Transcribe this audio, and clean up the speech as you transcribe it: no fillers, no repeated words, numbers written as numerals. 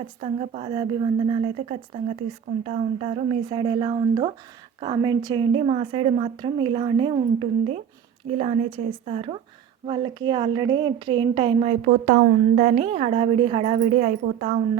ఖచ్చితంగా పాదాభివందనాలు అయితే ఖచ్చితంగా తీసుకుంటూ ఉంటారు. మీ సైడ్ ఎలా ఉందో కామెంట్ చేయండి. మా సైడ్ మాత్రం ఇలానే ఉంటుంది, ఇలానే చేస్తారు. వాళ్ళకి already train time అయిపోతూ ఉందని హడావిడి హడావిడి అయిపోతూ ఉన్నారు.